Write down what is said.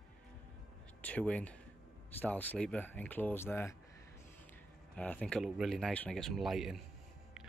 Two-in style sleeper enclosed there. I think it'll look really nice when I get some lighting.